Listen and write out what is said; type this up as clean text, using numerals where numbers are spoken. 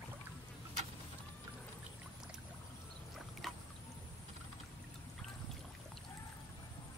(no speech)